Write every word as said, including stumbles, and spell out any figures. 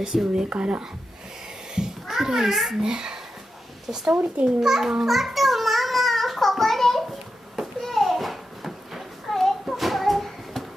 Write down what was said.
私上から綺麗ですね。じゃあ下降りてみます。パパとママここで。ねえ、一回ここ。